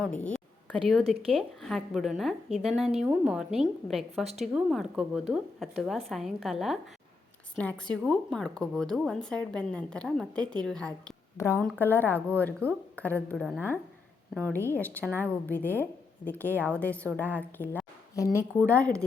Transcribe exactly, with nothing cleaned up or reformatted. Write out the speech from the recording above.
ನೋಡಿ, ಕರಿಯೋದಕ್ಕೆ ಹಾಕಿಬಿಡೋಣ. ಇದನ್ನು ನೀವು ಮಾರ್ನಿಂಗ್ ಬ್ರೇಕ್ಫಾಸ್ಟಿಗೂ ಮಾಡ್ಕೋಬೋದು ಅಥವಾ ಸಾಯಂಕಾಲ ಸ್ನ್ಯಾಕ್ಸಿಗೂ ಮಾಡ್ಕೋಬೋದು. ಒಂದು ಸೈಡ್ ಬೆಂದ ನಂತರ ಮತ್ತೆ ತಿರುವಿ ಹಾಕಿ ಬ್ರೌನ್ ಕಲರ್ ಆಗೋವರೆಗೂ ಕರೆದು ಬಿಡೋಣ. ನೋಡಿ, ಎಷ್ಟು ಚೆನ್ನಾಗಿ ಉಬ್ಬಿದೆ. ಇದಕ್ಕೆ ಯಾವುದೇ ಸೋಡಾ ಹಾಕಿಲ್ಲ, ಎಣ್ಣೆ ಕೂಡ ಹಿಡ್ದಿಲ್ಲ.